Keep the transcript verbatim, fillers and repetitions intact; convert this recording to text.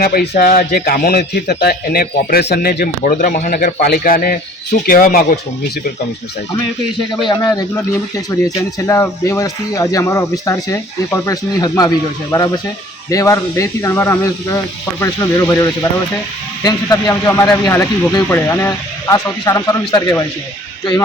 પૈસા જે કામો નથી થતા એને કોર્પોરેશનને, જે વડોદરા મહાનગરપાલિકાને શું કહેવા માંગો છો મ્યુનિસિપલ કમિશનર સાહેબ? અમે એવું કહીએ છીએ કે ભાઈ, અમે રેગ્યુલર નિયમિત ટેક્સ ભરીએ છીએ અને છેલ્લા બે વર્ષથી આજે અમારો વિસ્તાર છે એ કોર્પોરેશનની હદમાં આવી ગયો છે, બરાબર છે. બે વાર, બેથી ત્રણ વાર અમે કોર્પોરેશનનો વેરો ભરેલો છે, બરાબર છે. તેમ છતાં બી અમે જો અમારે આવી હાલાકી ભોગવવી પડે અને આ સૌથી સારામાં સારો વિસ્તાર કહેવાય છે, જો એમાં.